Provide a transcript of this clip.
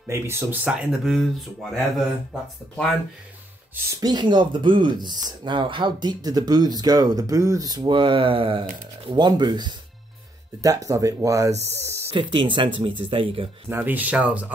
Maybe some sat in the booths, whatever. That's the plan. Speaking of the booths, now how deep did the booths go? The booths were one booth. The depth of it was 15 centimeters. There you go. Now these shelves